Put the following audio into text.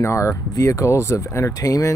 Our vehicles of entertainment.